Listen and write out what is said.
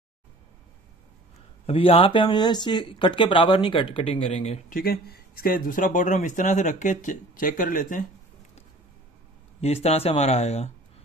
अभी यहाँ पे हम ये कट के बराबर नहीं कटिंग करेंगे, ठीक है। इसका दूसरा बॉर्डर हम इस तरह से रख के चेक कर लेते हैं, ये इस तरह से हमारा आएगा।